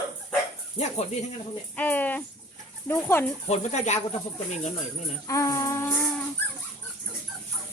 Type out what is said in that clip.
เนี่ยขนดีทั้งนั้นนะพวกเนี้ย เออ ดูขน ขนมันก็ยาวกว่าจะพวกจะมีเงินหน่อยพวกนี้นะ อ่า